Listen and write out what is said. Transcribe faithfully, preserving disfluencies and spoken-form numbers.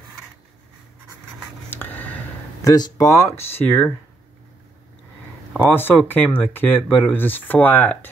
This box here also came in the kit, but it was just flat.